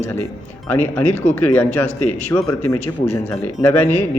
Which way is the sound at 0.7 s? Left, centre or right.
Centre.